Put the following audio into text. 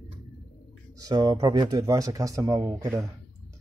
So I'll probably have to advise the customer we'll get a